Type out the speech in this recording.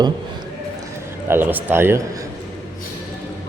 Lalabas tayo.